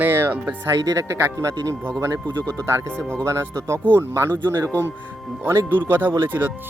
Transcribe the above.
সাইডের একটা কাকিমা, তিনি ভগবানের পুজো করতো, তার কাছে ভগবান আসতো। তখন মানুষজন এরকম অনেক দূর কথা বলেছিল।